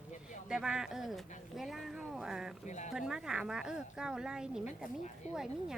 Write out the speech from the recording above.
แต่ว่าเวลาเฮา เพิ่นมาถามว่า9 ไร่นี่มันก็มีกล้วยมีหยั